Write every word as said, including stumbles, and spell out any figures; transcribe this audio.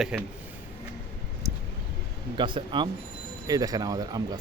দেখেন গাছের আম, এই দেখেন আমাদের আম গাছ।